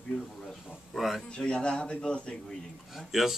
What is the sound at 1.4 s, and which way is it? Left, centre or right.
Speech, centre.